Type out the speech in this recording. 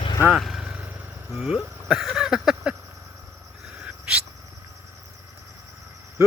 Ha.